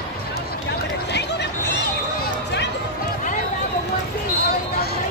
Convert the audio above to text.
Y'all better jangle them keys.